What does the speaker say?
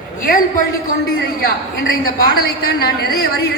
ஏன் பள்ளி கொண்டீர் ஐயா என்ற இந்த பாடலைத்தான் நான் நிறைய வரி.